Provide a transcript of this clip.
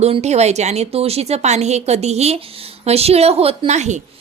ठेवायचे आणि तुळशीचं पान हे कधीही शिळं होत नाही.